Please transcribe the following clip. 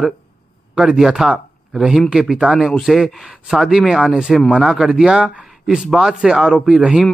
कर दिया था। रहीम के पिता ने उसे शादी में आने से मना कर दिया। इस बात से आरोपी रहीम।